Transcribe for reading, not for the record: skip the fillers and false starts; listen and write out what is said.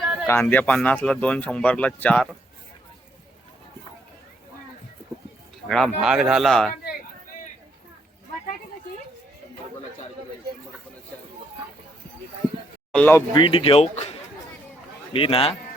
कांद्या 50ला 2, 100ला 4. सगळा महाग झाला. चाललो बीट घेऊक बी ना.